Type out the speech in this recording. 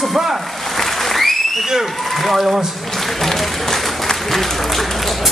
Thank you. Ja, jongens.